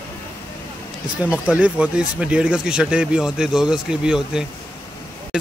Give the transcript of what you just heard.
इसमें मुख्तलिफ होते हैं, इसमें 1.5 गज़ की शर्टें भी होते हैं, 2 गज़ के भी होते हैं।